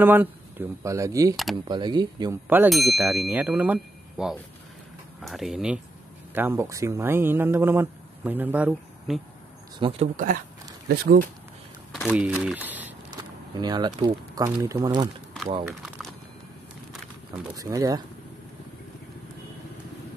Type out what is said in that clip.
Teman-teman, jumpa lagi, jumpa lagi, jumpa lagi kita hari ini ya teman-teman. Wow, hari ini kita unboxing mainan teman-teman, mainan baru nih. Semua kita buka ya. Let's go. Wih, ini alat tukang nih teman-teman. Wow, unboxing aja ya.